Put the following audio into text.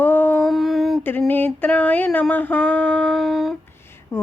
ఓం త్రినేత్రాయ నమః.